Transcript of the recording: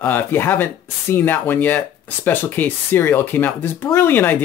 If you haven't seen that one yet, Special K Cereal came out with this brilliant idea.